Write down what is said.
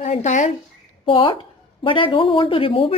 Entire pot, but I don't want to remove it.